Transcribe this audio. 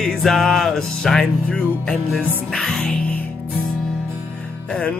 Shine through endless nights. And